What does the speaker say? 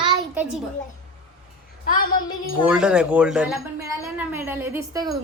हा, इथं जिंकलाय. हा, मम्मीने. गोल्डन आहे, गोल्डन. मला पण मिळाले ना मेडल. हे दिसतंय का?